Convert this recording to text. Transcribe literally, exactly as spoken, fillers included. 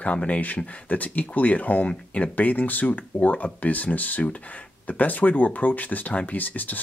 Combination that's equally at home in a bathing suit or a business suit. The best way to approach this timepiece is to